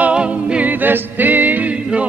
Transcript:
Mi destino.